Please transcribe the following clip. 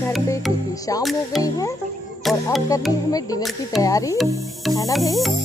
घर पे, क्योंकि शाम हो गई है और अब करनी है हमें डिनर की तैयारी, है ना भाई।